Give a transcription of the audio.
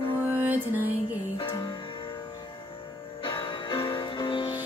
Words and I gave to.